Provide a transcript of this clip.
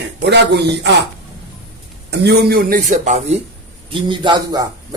ဗုဒ္ဓဂုံကြီးအားအမျိုးမျိုးနှိပ်စက်ပါစေဒီမိသားစုဟာ။